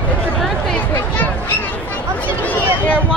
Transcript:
It's a birthday picture. I'm sitting here.